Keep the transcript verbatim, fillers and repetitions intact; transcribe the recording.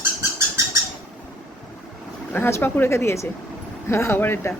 হাঁস পাখু রেখে দিয়েছে। আবার এটা।